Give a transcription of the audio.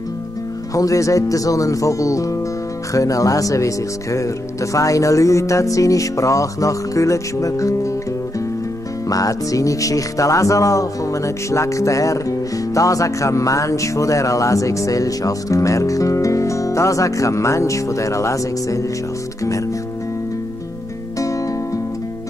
Und wie sollte so ein Vogel können lesen, wie sich's gehört? Der feinen Leute hat seine Sprache nach Gülle geschmeckt. Man hat seine Geschichte lesen lassen von einem geschleckten Herr. Das hat kein Mensch von dieser Lesegesellschaft gemerkt. Das hat kein Mensch von dieser Lesegesellschaft gemerkt.